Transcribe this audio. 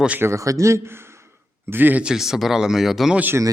Прошлі виходні. Двигатель собирали ми його до ночі. Не.